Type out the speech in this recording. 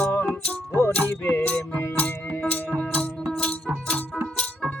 গরিবের মেয়ে।